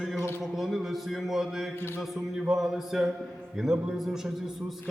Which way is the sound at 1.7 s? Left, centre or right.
Left.